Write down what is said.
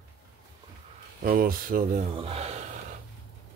I almost fell down.